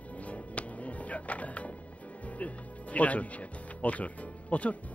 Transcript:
Otur. Günaydın şef. Otur. Otur.